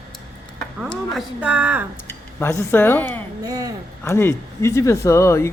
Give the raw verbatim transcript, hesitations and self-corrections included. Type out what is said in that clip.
아, 맛있다. 맛있어요? 네. 네. 아니, 이 집에서 이.